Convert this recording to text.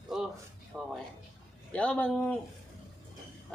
โอ้พอไหวเดี๋ยวเบิ่ง